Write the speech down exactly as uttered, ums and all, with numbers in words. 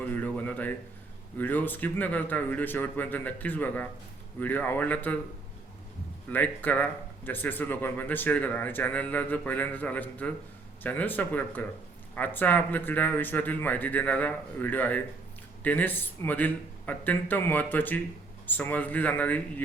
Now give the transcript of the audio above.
Video बनवत आहे. Video skip न करता व्हिडिओ शेवटपर्यंत नक्कीच बघा. व्हिडिओ आवडला तर लाईक करा, जास्तीत जास्त लोकांपर्यंत शेअर करा आणि चॅनलला जर पहिल्यांदाच आला असेल तर चॅनल सबस्क्राईब करा. आजचा हा आपला क्रीडा विश्वातील माहिती देणारा व्हिडिओ आहे. टेनिसमधील अत्यंत महत्त्वाची समजली जाणारी.